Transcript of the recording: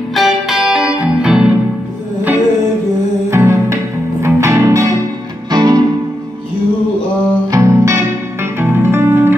Yeah. You are.